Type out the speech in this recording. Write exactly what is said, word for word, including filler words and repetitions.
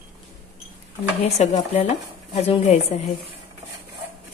आणि हे सगळं आपल्याला भाजून घ्यायचं आहे.